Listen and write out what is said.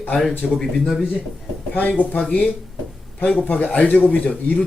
R 제곱이 밑넓이지? 파이 곱하기 파이 곱하기 R 제곱이죠. 2.